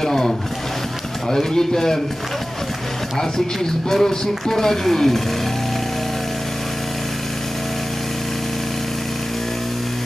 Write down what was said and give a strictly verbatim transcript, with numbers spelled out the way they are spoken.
No, ale vidíte, hasiči z Boru si poradí.